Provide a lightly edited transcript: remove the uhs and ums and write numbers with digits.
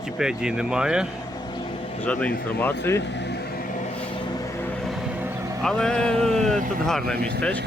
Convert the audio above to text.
Вікіпедії немає жодної інформації. Але тут гарне містечко.